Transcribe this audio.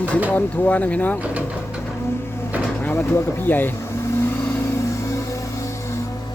สินออนทัวร์นะพี่น้อง มาทัวร์กับพี่ใหญ่